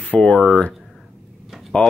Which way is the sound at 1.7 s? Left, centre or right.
Left.